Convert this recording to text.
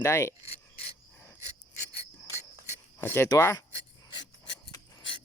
ได้ เข้าใจตั๋ว